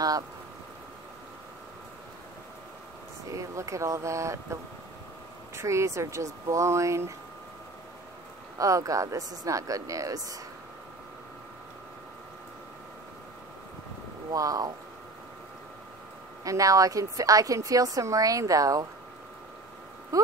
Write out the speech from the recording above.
Up. See, look at all that. The trees are just blowing. Oh God, this is not good news. Wow. And now I can feel some rain though.